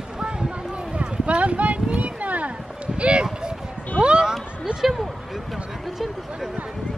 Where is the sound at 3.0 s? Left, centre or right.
Right.